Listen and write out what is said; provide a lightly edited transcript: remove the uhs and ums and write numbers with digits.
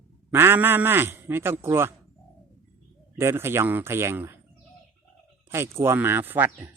มามามาไม่ต้องกลัว เดินขยองขยง ให้กลัวหมาฟัด